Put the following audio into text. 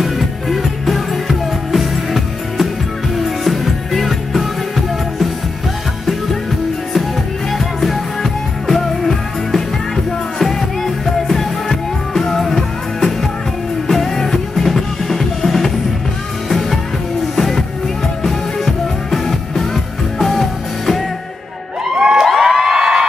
Feel me coming close. Take my aim, can you feel me coming close? I feel the breeze, feel the feathers of a rainbow. Can I walk? Feathers of a rainbow. Take my aim, can you feel me coming close? Take my aim, can you feel me coming close?